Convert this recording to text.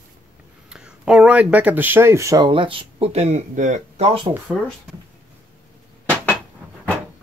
Alright, back at the safe. So let's put in the castle first.